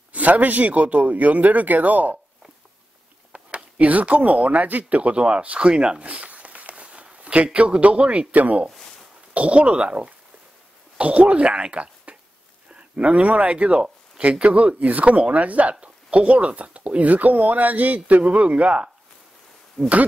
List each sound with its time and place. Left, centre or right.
0.1 s speech: right
3.3 s speech: right
19.8 s speech: centre